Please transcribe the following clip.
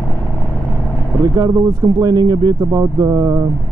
Ricardo was complaining a bit about the